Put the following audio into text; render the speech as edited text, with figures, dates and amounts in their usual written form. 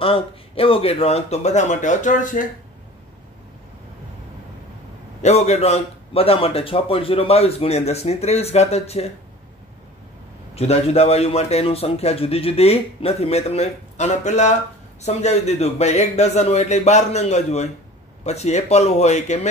આંક. એવોગેડ્રો આંક તો બધા માટે અચળ છે. એવોગેડ્રો આંક બધા માટે 6.022 ગુણ્યા 10ની 23 ઘાત જ છે. જુદા જુદા વાયુ માટે એનું સંખ્યા જુદી જુદી નથી. મેં તમને આના પહેલા સમજાવી દીધું કે ભાઈ, એક ડઝન હોય એટલે 12 નંગ જ હોય. પછી એપલ હોય કે.